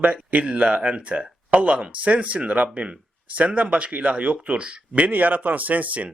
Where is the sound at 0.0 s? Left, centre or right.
Right.